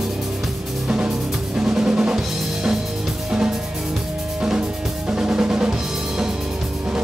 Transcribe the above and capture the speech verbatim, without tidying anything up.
(no speech)